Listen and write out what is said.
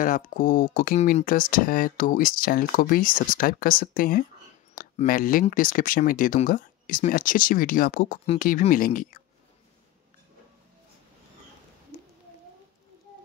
अगर आपको कुकिंग में इंटरेस्ट है तो इस चैनल को भी सब्सक्राइब कर सकते हैं, मैं लिंक डिस्क्रिप्शन में दे दूंगा। इसमें अच्छी अच्छी वीडियो आपको कुकिंग की भी मिलेंगी।